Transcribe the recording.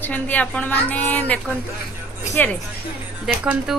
ଅଛନ୍ତି ଆପଣମାନେ ଦେଖନ୍ତୁ, କିଏରେ ଦେଖନ୍ତୁ।